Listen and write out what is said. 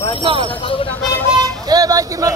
এ ভাই কি?